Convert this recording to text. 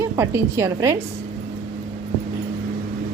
పట్టించాను friends.